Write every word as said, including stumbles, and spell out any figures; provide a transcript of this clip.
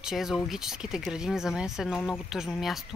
Че зоологическите градини за мен са едно много тъжно място.